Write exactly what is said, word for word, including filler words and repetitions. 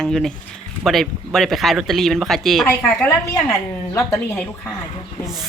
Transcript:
อยู่นี่บ่ได้บ่ได้ไปขายลอตเตอรี่แมันบ่คะเจ๊ ไปค่ะกำลังเลี้ยงอันลอตเตอรี่ให้ลูกค้าอยู่นี่